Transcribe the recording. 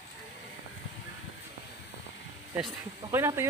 Test. Okay na to.